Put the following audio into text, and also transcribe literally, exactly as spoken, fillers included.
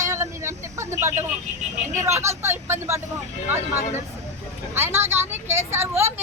టైంలో మేము ఎంత ఇబ్బంది పడ్డాము, ఎన్ని రోగాలతో ఇబ్బంది పడ్డాము అది మాకు తెలుసు. అయినా కానీ కేసీఆర్ ఓ.